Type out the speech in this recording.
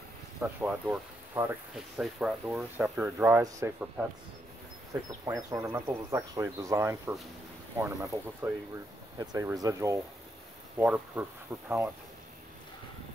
Special outdoor product. It's safe for outdoors. After it dries, safe for pets, safe for plants and ornamentals. It's actually designed for ornamentals. It's a residual waterproof repellent.